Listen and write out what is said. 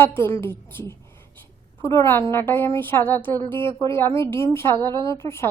তেল দিচ্ছি। পুরো রান্নাটাই আমি সাদা তেল দিয়ে করি। আমি ডিম সাধারণত